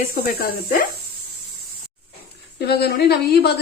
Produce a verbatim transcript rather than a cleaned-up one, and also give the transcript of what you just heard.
ಬೇಯಿಸ್ಕೋಬೇಕಾಗುತ್ತೆ. ಇವಾಗ ನೋಡಿ, ನಾವು ಈ ಭಾಗ.